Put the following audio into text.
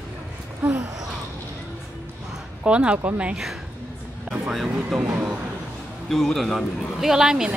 趕口趕命。有飯有烏冬喎，呢個烏冬係拉麵嚟㗎。呢個拉麵。